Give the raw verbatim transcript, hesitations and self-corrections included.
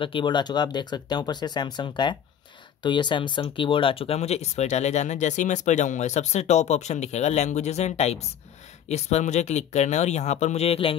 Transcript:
का कीबोर्ड आ चुका है, आप देख सकते हैं ऊपर से सैमसंग का है, तो ये सैमसंग कीबोर्ड आ चुका है। मुझे इस पर चले जाना है। जैसे ही मैं इस पर जाऊँगा सबसे टॉप ऑप्शन दिखेगा languages and types, इस पर मुझे क्लिक करना है और यहाँ पर मुझे एक लैंग्वेज।